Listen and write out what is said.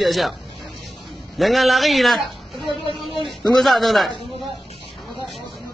Siap, siap. Jangan lari nah. Tunggu sat, tunggu sat.